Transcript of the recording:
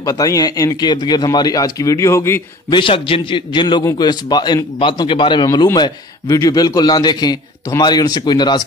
बताई हैं, इनके इर्द गिर्द हमारी आज की वीडियो होगी। बेशक जिन जिन लोगों को इन बातों के बारे में मालूम है, वीडियो बिल्कुल ना देखें, तो हमारी उनसे कोई नाराज़गी।